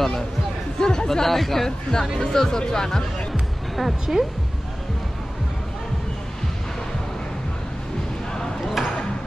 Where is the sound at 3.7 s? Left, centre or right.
Centre.